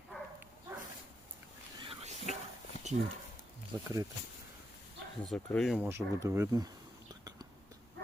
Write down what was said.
Тінь закрита. Закрию, може буде видно. Так.